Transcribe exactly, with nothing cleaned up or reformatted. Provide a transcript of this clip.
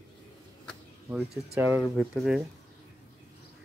মরিচের চারার ভেতরে।